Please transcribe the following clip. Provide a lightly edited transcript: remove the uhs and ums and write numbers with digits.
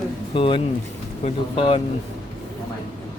คุณทุกคน